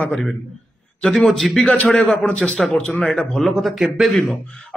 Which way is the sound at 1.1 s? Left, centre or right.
Centre.